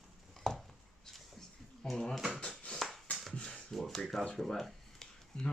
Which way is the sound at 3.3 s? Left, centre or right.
Left.